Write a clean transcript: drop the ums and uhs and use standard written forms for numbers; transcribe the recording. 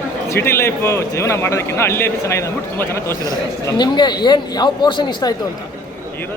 City life ಜೀವನ ಮಾಡೋದಕ್ಕಿಂತ ಹಳ್ಳಿ ಲೈಫ್ ಚೆನ್ನಾಗಿದೆ ಅಂದ್ಬಿಟ್ಟು ತುಂಬ ಚೆನ್ನಾಗಿ ತೋರಿಸಿದ್ದಾರೆ ಸರ್. ನಿಮಗೆ ಏನು ಯಾವ ಪೋರ್ಷನ್ ಇಷ್ಟ ಆಯಿತು ಅಂತ? ಹೀರೋ.